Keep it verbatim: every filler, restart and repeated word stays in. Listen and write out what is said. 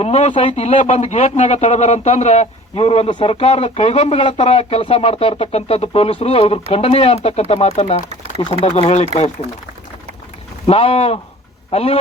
ಇನ್ನೂ ಸಹಿತ ಇಲ್ಲೇ ಬಂದು ಗೇಟ್ನಾಗ ತಡಬೇರಂತಂದ್ರೆ ಇವರು ಒಂದು ಸರ್ಕಾರದ ಕೈಗೊಂಬೆಗಳ ತರ ಕೆಲಸ ಮಾಡ್ತಾ ಇರ್ತಕ್ಕಂಥದ್ದು ಪೊಲೀಸರು, ಇದ್ರ ಖಂಡನೀಯ ಅಂತಕ್ಕಂಥ ಮಾತನ್ನ ಈ ಸಂದರ್ಭದಲ್ಲಿ ಹೇಳಲಿಕ್ಕೆ ಬಯಸ್ತೀನಿ. ನಾವು ಅಲ್ಲಿ.